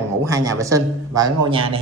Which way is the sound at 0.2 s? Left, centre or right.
Centre.